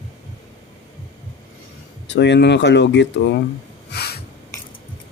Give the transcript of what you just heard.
So ayan mga kalugit, oh.